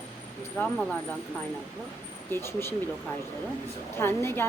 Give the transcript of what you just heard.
Travmalardan kaynaklı geçmişin blokajları, kendine